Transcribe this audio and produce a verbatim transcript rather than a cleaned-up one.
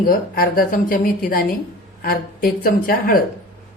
अर्धा चमचा मेथीदाणे, एक चमचा हळद.